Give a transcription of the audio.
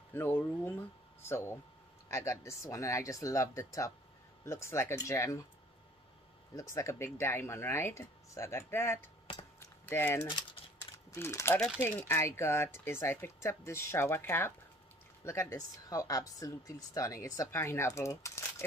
No room. So I got this one and I just love the top. Looks like a gem. Looks like a big diamond, right? So I got that. Then the other thing I got is I picked up this shower cap. Look at this, how absolutely stunning. It's a pineapple.